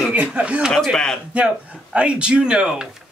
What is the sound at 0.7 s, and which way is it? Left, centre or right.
Speech, centre.